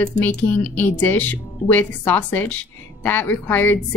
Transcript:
Was making a dish with sausage that required